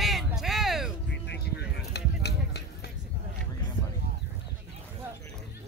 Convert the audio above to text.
2. Thank you very much.